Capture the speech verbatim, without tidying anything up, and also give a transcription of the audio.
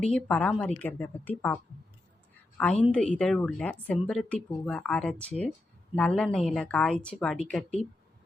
முடியை பராமரிக்கிறத பற்றி பார்ப்போம். ஐந்து இதழ் உள்ள செம்பருத்தி பூவை அரைச்சி நல்லெண்ணெயில் காய்ச்சி வடிகட்டி.